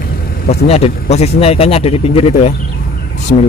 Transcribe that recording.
Posisinya ikannya ada di pinggir itu ya. Bismillah.